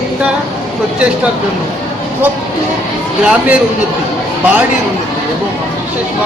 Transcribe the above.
একটা প্রচেষ্টার জন্য কত গ্রামের উন্নতি, বাড়ির উন্নতি এবং বিশেষভাবে।